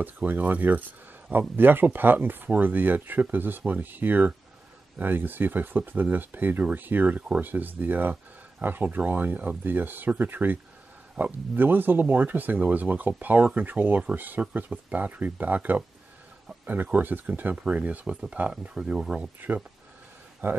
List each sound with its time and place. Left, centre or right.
0.0 s speech: right
20.4 s speech: right